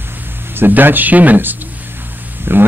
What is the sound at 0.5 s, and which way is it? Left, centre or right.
Speech, right.